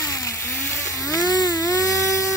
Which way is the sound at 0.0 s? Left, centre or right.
Left.